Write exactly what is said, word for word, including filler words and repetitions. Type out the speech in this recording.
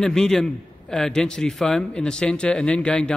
A medium uh, density foam in the center and then going down.